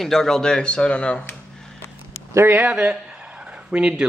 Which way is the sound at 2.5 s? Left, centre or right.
Right.